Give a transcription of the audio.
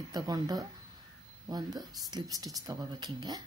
ತಗೊಂಡು ಒಂದು slip stitch ತೊಗೋಬೇಕು ಹಿಂಗೆ.